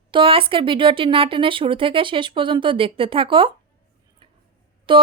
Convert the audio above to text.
তো আজকের ভিডিওটি না টেনে শুরু থেকে শেষ পর্যন্ত দেখতে থাকো। তো।